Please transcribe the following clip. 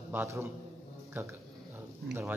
Bathroom का दरवाजा।